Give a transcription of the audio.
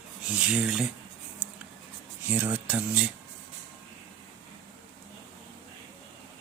7:25.